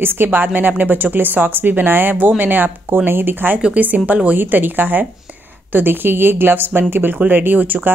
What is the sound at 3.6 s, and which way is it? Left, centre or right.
A woman's voice, right.